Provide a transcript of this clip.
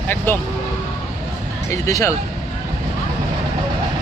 একদম। এই যে দেশাল।